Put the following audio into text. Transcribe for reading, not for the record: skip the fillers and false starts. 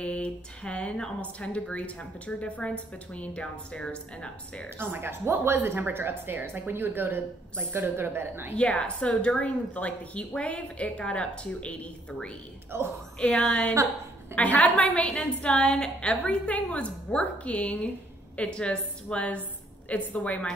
10, almost 10 degree temperature difference between downstairs and upstairs. Oh my gosh. What was the temperature upstairs? Like when you would go to bed at night? Yeah. So during like the heat wave, it got up to 83. Oh. And I had my maintenance done. Everything was working. It just was, it's the way my